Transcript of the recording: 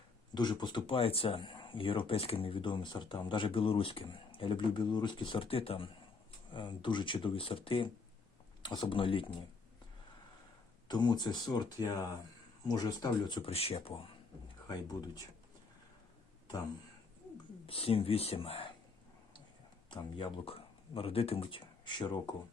Дуже поступається європейським і відомим сортам, навіть білоруським. Я люблю білоруські сорти, там дуже чудові сорти, особливо літні. Тому цей сорт я, може, оставлю цю прищепу. Хай будуть там 7-8 там яблук родитимуть щороку.